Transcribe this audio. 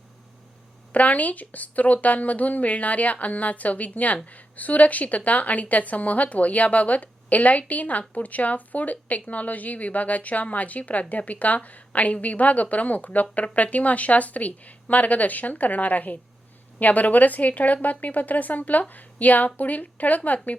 प्राणीज स्रोतांमधून मिळणाऱ्या अन्नाचं विज्ञान, सुरक्षितता आणि त्याचं महत्त्व याबाबत LIT नागपूरच्या फूड टेक्नॉलॉजी विभागाच्या माजी प्राध्यापिका आणि विभाग प्रमुख डॉक्टर प्रतिमा शास्त्री मार्गदर्शन करणार आहेत. याबरोबरच हे ठळक बातमीपत्र संपलं. या पुढील ठळक बातमी.